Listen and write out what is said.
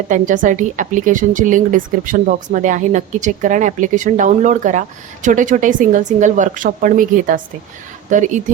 त्यांच्यासाठी ॲप्लिकेशनची link description बॉक्समध्ये आहे, नक्की चेक करा आणि ॲप्लिकेशन डाउनलोड करा. छोटे छोटे single single workshop पण मी घेत असते. तर इथे.